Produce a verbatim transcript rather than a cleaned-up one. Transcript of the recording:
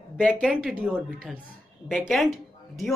Vacant d orbitals, vacant d.